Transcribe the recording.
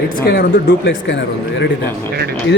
Scanner ಒಂದು, duplex scanner ಒಂದು, ಎರಡಿದೆ. ಇದು.